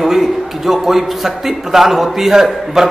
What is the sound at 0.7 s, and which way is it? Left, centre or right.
A man's voice, centre.